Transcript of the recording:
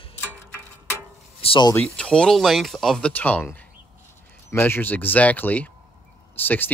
So the total length of the tongue measures exactly 60.